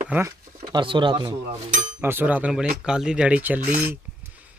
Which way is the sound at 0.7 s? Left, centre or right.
Right.